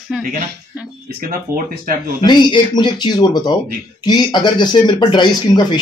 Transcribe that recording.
ठीक है ना। इसके अंदर फोर्थ स्टेप जो होता है, नहीं, एक मुझे एक चीज और बताओ कि अगर जैसे मेरे पास ड्राई स्किन का।